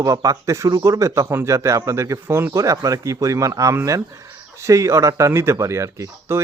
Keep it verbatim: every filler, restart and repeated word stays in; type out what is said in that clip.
বা পাকতে শুরু করবে, তখন যাতে আপনাদেরকে ফোন করে আপনারা কি পরিমাণ আম নেন সেই অর্ডারটা নিতে পারি আর কি। তো।